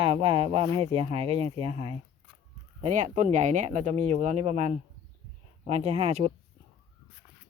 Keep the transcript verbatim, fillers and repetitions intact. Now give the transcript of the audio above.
ว่าว่าไม่ให้เสียหายก็ยังเสียหาย แต่เนี้ยต้นใหญ่เนี้ยเราจะมีอยู่ตอนนี้ประมาณ ประมาณแค่ห้าชุด